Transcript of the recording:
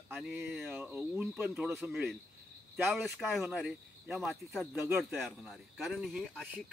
आणि ऊन पण थोडंसं मिळेल, त्यावेळेस काय होणार आहे, या मातीचा दगड तयार होणार आहे. कारण ही अशी.